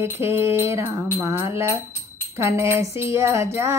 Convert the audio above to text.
देखे रामा लखन सिया।